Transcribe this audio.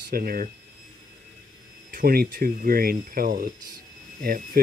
Center 22 grain pellets at